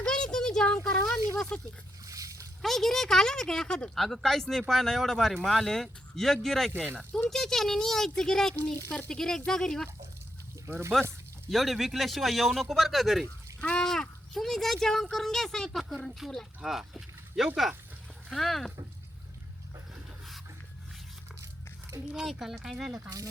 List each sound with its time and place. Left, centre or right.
0.0 s a sound: centre
2.0 s splash: right
2.6 s speech: centre
10.7 s speech: right
11.5 s speech: centre
13.6 s speech: centre
22.0 s speech: centre